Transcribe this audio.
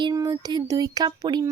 এর মধ্যে 2 কাপ পরিমাণ।